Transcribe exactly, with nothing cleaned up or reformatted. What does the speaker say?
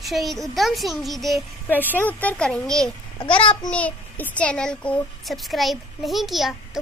शहीद उधम सिंह जी दे प्रश्न उत्तर करेंगे। अगर आपने इस चैनल को सब्सक्राइब नहीं किया तो।